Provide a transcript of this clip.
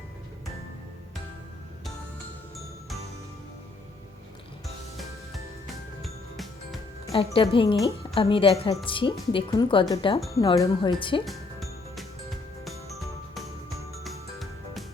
একটা ভেঙে আমি দেখাচ্ছি, দেখুন কতটা নরম হয়েছে।